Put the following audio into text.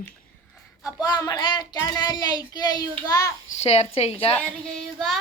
അപ്പോൾ നമ്മളെ channel like ചെയ്യുക, ഷെയർ ചെയ്യുക, ഷെയർ ചെയ്യുക.